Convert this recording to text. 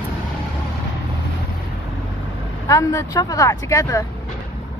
And the traffic light together.